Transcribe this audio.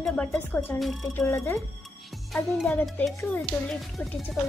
Butter സ്കോച്ചാണ് എടുത്തിട്ടുള്ളത്. അതിന്റെ അകത്തേക്ക് ഒരു തുള്ളി ഒറ്റിച്ച്.